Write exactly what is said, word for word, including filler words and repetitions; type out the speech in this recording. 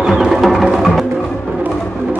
(no speech)